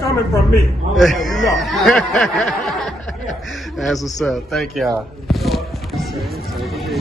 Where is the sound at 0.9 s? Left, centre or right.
Centre.